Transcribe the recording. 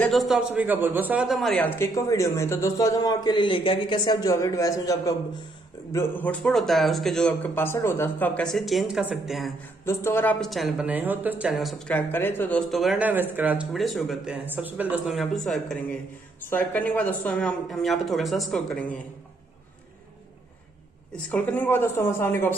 दोस्तों, आप सभी का बहुत बहुत स्वागत है हमारी आज के एक वीडियो में। तो दोस्तों आज हम आपके लिए लेके आए कि कैसे आप जो आपके डिवाइस में जो आपका हॉटस्पॉट होता है उसके जो आपका पासवर्ड होता है उसको आप कैसे चेंज कर सकते हैं। दोस्तों अगर आप इस चैनल पर नए हो तो इस चैनल को सब्सक्राइब करें। तो दोस्तों बिना टाइम वेस्ट कर आज की वीडियो शुरू करते हैं। सबसे पहले दोस्तों हम यहाँ पर स्वाइप करेंगे। स्वाइप करने के बाद दोस्तों हम यहाँ पर थोड़ा सा स्क्रॉल करेंगे। स्क्रॉल करने के बाद दोस्तों हमारे सामने।